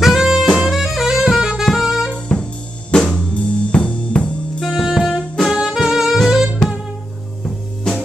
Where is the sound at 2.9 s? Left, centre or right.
Left.